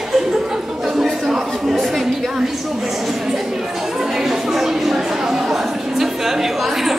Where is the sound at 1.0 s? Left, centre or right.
Centre.